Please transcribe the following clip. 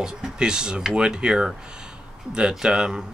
Pieces of wood here that